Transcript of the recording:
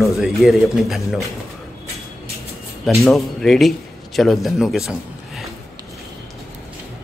से। ये रही अपनी धन्नो, धन्नो रेडी, चलो धन्नो के संग।